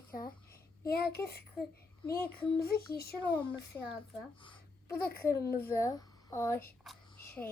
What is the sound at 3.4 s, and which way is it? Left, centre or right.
Speech, centre.